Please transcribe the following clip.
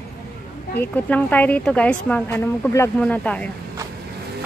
Ikot lang tayo dito guys, mag-vlog muna tayo.